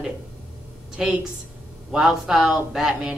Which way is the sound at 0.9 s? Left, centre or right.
Centre.